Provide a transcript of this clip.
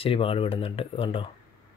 ഇച്ചിരി പാടുപെടുന്നുണ്ട് കണ്ടോ.